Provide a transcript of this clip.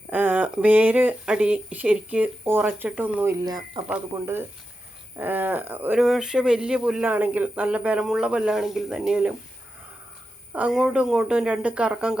വേര് അടി ശരിക്ക് ഉറച്ചിട്ടൊന്നുമില്ല. അപ്പം അതുകൊണ്ട് ഒരു പക്ഷേ വലിയ പുല്ലാണെങ്കിൽ, നല്ല ബലമുള്ള പുല്ലാണെങ്കിൽ തന്നെയും അങ്ങോട്ടും ഇങ്ങോട്ടും രണ്ട് കറക്കം.